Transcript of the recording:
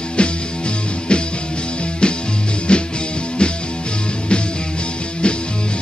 (no speech)